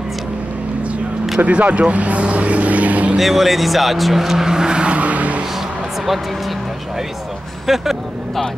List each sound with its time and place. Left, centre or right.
1.4 s speech: right
3.2 s vehicle: centre; by 5.4 s right
7.6 s speech: centre